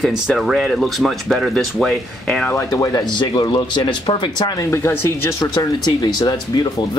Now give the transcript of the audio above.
Instead of red. It looks much better this way, and I like the way that Ziggler looks, and it's perfect timing because he just returned to TV, so that's beautiful.